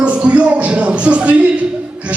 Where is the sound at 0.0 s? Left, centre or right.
Centre.